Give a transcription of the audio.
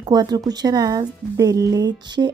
4 cucharadas de leche.